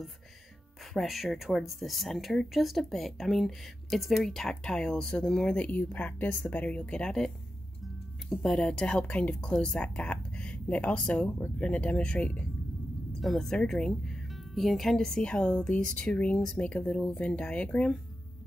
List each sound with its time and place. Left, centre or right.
0.9 s speech: centre
13.2 s speech: centre